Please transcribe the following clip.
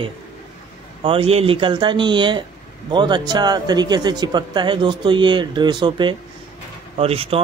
और ये निकलता नहीं है, बहुत अच्छा तरीके से चिपकता है दोस्तों ये ड्रेसों पे। और स्टोन।